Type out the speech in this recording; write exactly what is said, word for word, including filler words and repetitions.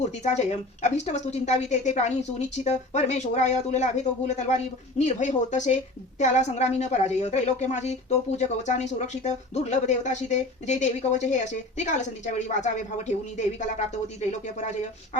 मूर्तीचा जय. अभिष्ट वस्तू चिंतावी ते ते प्राणी सुनिश्चित परमेश्वराय तुल लाभे तो भूल तलवारी निर्भय होतसे त्याला संग्रामी न पराजय. त्रैलोक्य माझी तो पूज कवचाने सुरक्षित दुर्लभ देवताशी ते जे देवी कवच हे असे. त्रिकाल संधीच्या वेळी वाचावे भाव ठेवून देवी कला प्राप्त होती त्रैलोक्य पराजय.